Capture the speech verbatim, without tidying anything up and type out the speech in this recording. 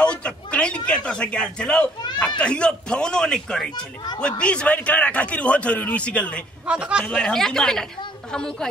तऽ कानि के एतऽ से गेल छलौ आ कहियो फोनो नहि करै छलै। ओहि बीस भरि कारा खातिर ओहो थोड़े रुसि गेल रहै। हां तऽ ताहि दुआरे हम दिमाग एक मिनट हमहूँ कहै।